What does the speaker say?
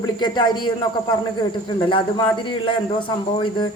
Duplicate അരി എന്നൊക്കെ പറഞ്ഞ് കേട്ടിട്ടുണ്ടല്ലോ, അതുമാതിരിയുള്ള എന്തോ സംഭവം ഇത്.